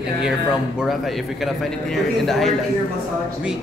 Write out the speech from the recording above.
Here from Boracay, if we cannot find it here in the island, we